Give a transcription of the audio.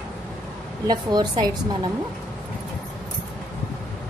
ఇలా 4 సైడ్స్ మనము.